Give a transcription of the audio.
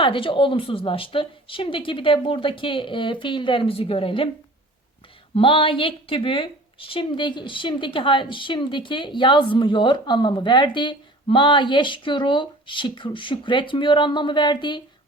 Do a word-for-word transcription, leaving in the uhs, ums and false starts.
Sadece olumsuzlaştı. Şimdiki bir de buradaki e, fiillerimizi görelim. Ma yektübü şimdi şimdiki şimdiki yazmıyor anlamı verdi. Ma yeşkuru şükretmiyor anlamı verdi.